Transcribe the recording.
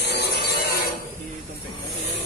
Di dompetnya.